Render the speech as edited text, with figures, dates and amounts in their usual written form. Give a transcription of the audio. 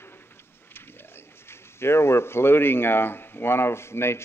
Here we're polluting one of nature's.